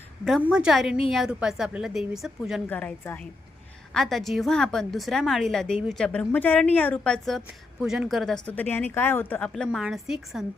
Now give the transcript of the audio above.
ब्रह्मचारिणी या रूपाचं आपल्याला देवीचं पूजन करायचं आहे. आता जेव्हा आपण दुसऱ्या माळीला देवीच्या ब्रह्मचारिणी या रूपाचं पूजन करत असतो, तर याने काय होतं, आपलं मानसिक संतुलन.